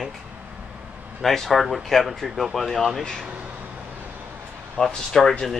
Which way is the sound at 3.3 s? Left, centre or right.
Right.